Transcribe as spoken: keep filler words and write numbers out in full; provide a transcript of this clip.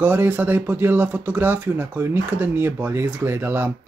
Gore je sada i podijelila fotografiju na koju nikada nije bolje izgledala.